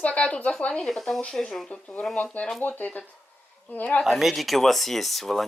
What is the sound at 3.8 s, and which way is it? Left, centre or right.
Speech, left.